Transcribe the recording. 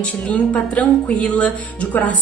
Limpa, tranquila, de coração.